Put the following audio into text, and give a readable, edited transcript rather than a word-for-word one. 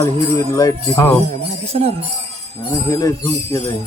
हिरवी लाईट. हो. दिसणार. हे लय झूम केलंय.